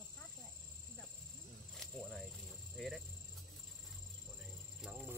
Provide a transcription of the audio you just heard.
Phát lại rộng. Ừ, mùa này thì thế đấy. Mùa này nắng mưa.